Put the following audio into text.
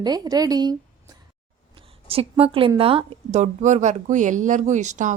Ready. ಚಿಕ್ಕ ಮಕ್ಕಳಿಂದ ದೊಡ್ಡವ್ರವರೆಗೂ ಎಲ್ಲರಿಗೂ ಇಷ್ಟ.